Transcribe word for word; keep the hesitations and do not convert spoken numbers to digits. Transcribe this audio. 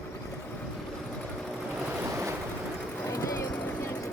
이제 여기서.